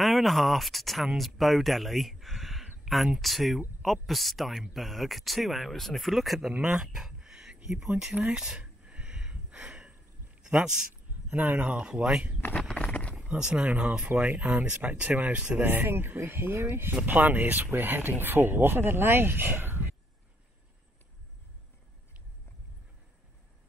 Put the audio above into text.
Hour and a half to Tanzbödeli and to Obersteinberg, 2 hours. And if we look at the map, you pointing out? So that's an hour and a half away. That's an hour and a half away, and it's about 2 hours to there. I think we're here. The plan is we're heading for the lake.